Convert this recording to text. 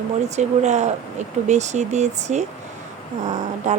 মরিচের গুঁড়া একটু বেশি দিয়েছি। ডাল।